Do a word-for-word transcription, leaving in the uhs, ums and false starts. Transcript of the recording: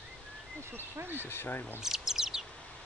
It's your friend. It's a shy one.